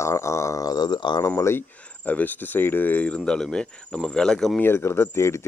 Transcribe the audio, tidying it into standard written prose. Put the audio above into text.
அதாவது Anaimalai west side இருந்தாலுமே நம்ம விலை கம்மியாக இருக்கிறத தேடி.